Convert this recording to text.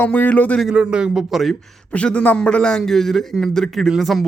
തമിഴിലോ തെലുങ്കിലോ ഉണ്ടാകുമ്പോൾ പറയും. പക്ഷെ ഇത് നമ്മുടെ ലാംഗ്വേജിൽ ഇങ്ങനത്തെ ഒരു കിടിലൻ സംഭവം.